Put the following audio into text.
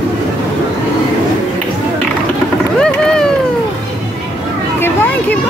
Woohoo! Keep going, keep going.